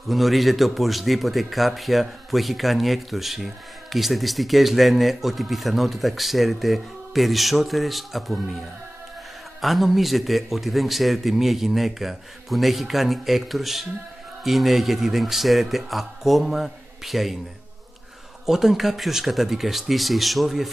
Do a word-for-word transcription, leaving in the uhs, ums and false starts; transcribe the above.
Γνωρίζετε οπωσδήποτε κάποια που έχει κάνει έκτρωση και οι στατιστικές λένε ότι πιθανότατα ξέρετε περισσότερες από μία. Αν νομίζετε ότι δεν ξέρετε μία γυναίκα που να έχει κάνει έκτρωση, είναι γιατί δεν ξέρετε ακόμα ποια είναι. Όταν κάποιος καταδικαστεί σε ισόβια